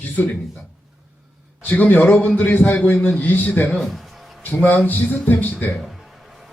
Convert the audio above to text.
기술입니다. 지금 여러분들이 살고 있는 이 시대는 중앙 시스템 시대예요.